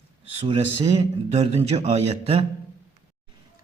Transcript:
Suresi 4. Ayette.